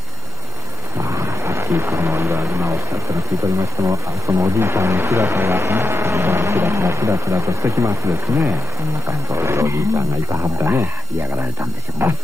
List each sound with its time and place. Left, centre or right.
0.9 s vehicle: right
4.3 s vehicle: right
12.0 s speech: right